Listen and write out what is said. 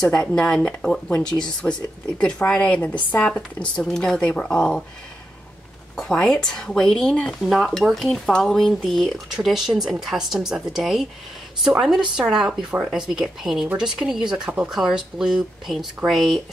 So that none, when Jesus was Good Friday and then the Sabbath, and so we know they were all quiet, waiting, not working, following the traditions and customs of the day. So I'm going to start out before, as we get painting, we're just going to use a couple of colors, blue, paints gray,